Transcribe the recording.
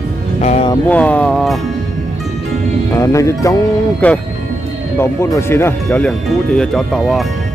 Mua này cái chống cơ đồng bún nó xin á, cho liền cũ thì cho tàu à.